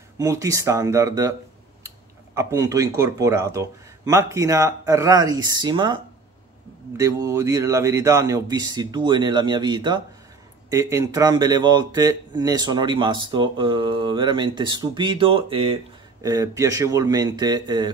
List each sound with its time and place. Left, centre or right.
0.2 s speech: centre
2.3 s speech: centre
7.0 s speech: centre